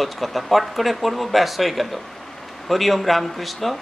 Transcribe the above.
কথা, পট করে পড়বো, ব্যাস হয়ে গেল। হরি ওম রামকৃষ্ণ।